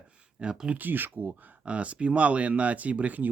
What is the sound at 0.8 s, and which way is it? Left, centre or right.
Speech, right.